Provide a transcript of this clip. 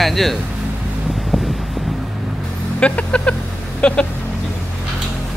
Je.